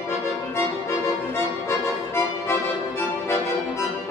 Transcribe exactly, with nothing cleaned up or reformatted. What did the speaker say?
(no speech)